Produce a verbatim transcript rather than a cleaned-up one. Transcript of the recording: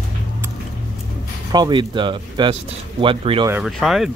Probably the best wet burrito I ever tried.